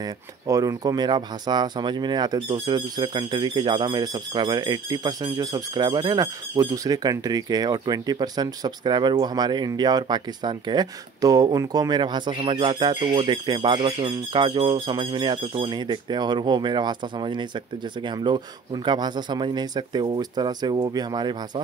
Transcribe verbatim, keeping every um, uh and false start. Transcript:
हैं और उनको मेरा भाषा समझ में नहीं आता। दूसरे दूसरे कंट्री के ज़्यादा मेरे सब्सक्राइबर, अस्सी परसेंट जो सब्सक्राइबर है ना वो दूसरे कंट्री के हैं और बीस परसेंट सब्सक्राइबर वो हमारे इंडिया और पाकिस्तान के हैं। तो उनको मेरा भाषा समझ में आता है तो वो देखते हैं, बाद बाकी उनका जो समझ में नहीं आता तो वो नहीं देखते हैं और वो मेरा भाषा समझ नहीं सकते। जैसे कि हम लोग उनका भाषा समझ नहीं सकते, वो इस तरह से वो भी हमारी भाषा।